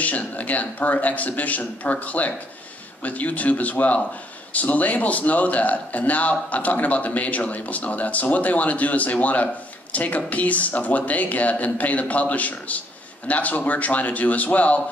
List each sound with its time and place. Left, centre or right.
0.0 s a man's voice: left